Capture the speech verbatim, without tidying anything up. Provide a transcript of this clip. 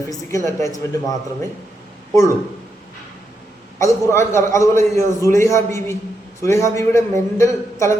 Physical attachment മാത്രമേ ഉള്ളൂ. അത് ഖുർആൻ കറ- അതുപോലെ സുലൈഖ ബീവി, സുലൈഖ ബീവിയുടെ മെന്റൽ തലം.